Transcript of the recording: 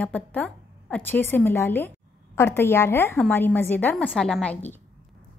पत्ता अच्छे से मिला लें और तैयार है हमारी मज़ेदार मसाला मैगी।